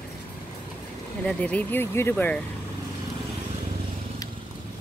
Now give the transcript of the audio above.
Ada di review YouTuber.